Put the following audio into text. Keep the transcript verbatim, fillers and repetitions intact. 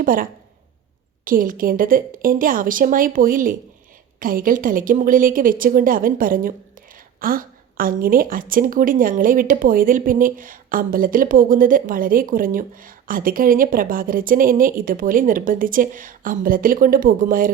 പറ. കേൾക്കേണ്ടത് എന്റെ ആവശ്യമായി പോയില്ലേ? കൈകൾ തലയ്ക്ക് മുകളിലേക്ക് വെച്ചുകൊണ്ട് അവൻ പറഞ്ഞു. ആ, അങ്ങനെ അച്ഛൻ കൂടി ഞങ്ങളെ വിട്ട് പോയതിൽ പിന്നെ അമ്പലത്തിൽ പോകുന്നത് വളരെ കുറഞ്ഞു. അത് കഴിഞ്ഞ് പ്രഭാകരച്ചൻ എന്നെ ഇതുപോലെ നിർബന്ധിച്ച് അമ്പലത്തിൽ കൊണ്ടുപോകുമായിരുന്നു.